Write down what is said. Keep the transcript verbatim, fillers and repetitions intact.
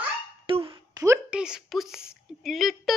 To put his puss little.